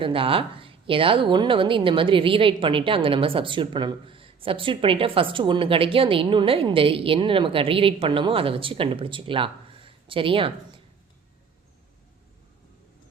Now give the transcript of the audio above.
இருந்தால் ஏதாவது ஒன்றை வந்து இந்த மாதிரி ரீரைட் பண்ணிவிட்டு அங்கே நம்ம சப்ஸ்டியூட் பண்ணணும். சப்ஸ்டியூட் பண்ணிவிட்டா ஃபஸ்ட்டு ஒன்று கிடைக்கும். அந்த இன்னொன்று இந்த என்ன நமக்கு ரீரைட் பண்ணமோ அதை வச்சு கண்டுபிடிச்சிக்கலாம். சரியா?